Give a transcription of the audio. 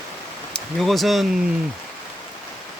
이것은